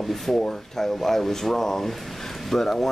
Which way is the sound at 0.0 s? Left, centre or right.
Centre.